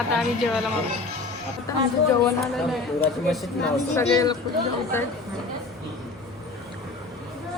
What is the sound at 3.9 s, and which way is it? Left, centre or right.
A woman's voice, centre.